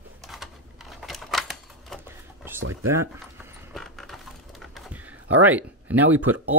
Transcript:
Just like that. All right, and now we put all